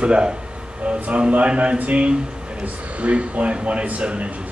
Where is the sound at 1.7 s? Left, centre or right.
Right.